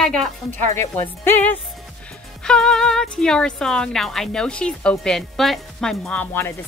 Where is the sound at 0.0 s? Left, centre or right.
Centre.